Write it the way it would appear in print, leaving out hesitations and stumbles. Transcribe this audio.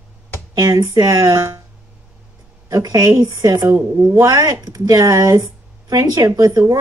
And so, okay, so what does friendship with the world